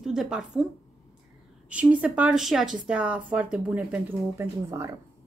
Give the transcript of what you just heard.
De parfum și mi se par și acestea foarte bune pentru vară.